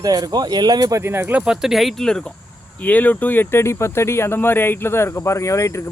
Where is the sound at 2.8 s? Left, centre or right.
Centre.